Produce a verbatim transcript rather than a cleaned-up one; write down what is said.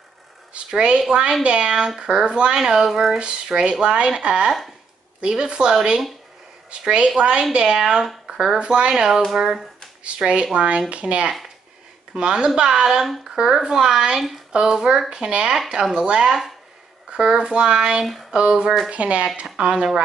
Straight line down, curved line over, straight line up. Leave it floating. Straight line down, curved line over, straight line, connect. Come on the bottom, curved line over, connect on the left, curved line over, connect on the right.